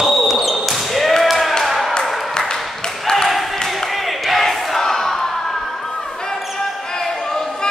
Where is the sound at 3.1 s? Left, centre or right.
Centre.